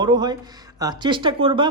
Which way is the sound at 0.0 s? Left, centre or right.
Centre.